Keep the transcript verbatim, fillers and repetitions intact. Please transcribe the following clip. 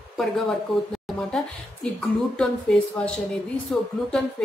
సూపర్గా వర్క్ అవుతుంది అనమాట ఈ గ్లూటోన్ ఫేస్ వాష్ అనేది. సో గ్లూటోన్.